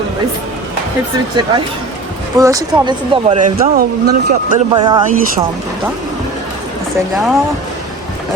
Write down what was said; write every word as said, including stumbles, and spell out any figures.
Hepsi bitecek ay. Bulaşık tableti de var evde ama bunların fiyatları bayağı iyi şu an burada. Mesela.